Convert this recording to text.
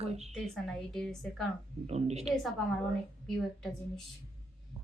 হইতেছে না এই ড্রেসের কারণ। এই ড্রেস আপা আমার অনেক প্রিয় একটা জিনিস।